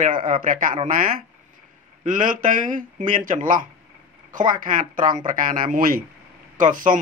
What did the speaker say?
ព្រះករុណាលើកទៅមានចន្លោះខ្វះខាតត្រង់ប្រការណាមួយក៏សូម។